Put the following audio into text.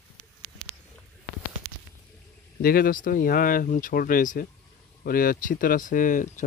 देखिए दोस्तों, यहाँ हम छोड़ रहे हैं इसे और ये अच्छी तरह से।